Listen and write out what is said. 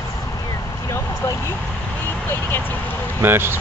You know, like we played against you. Mash is